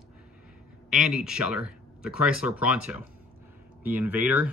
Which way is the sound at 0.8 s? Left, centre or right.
Centre.